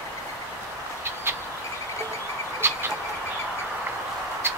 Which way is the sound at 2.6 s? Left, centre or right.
Right.